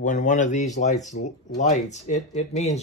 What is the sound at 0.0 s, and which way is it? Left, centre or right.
Speech, left.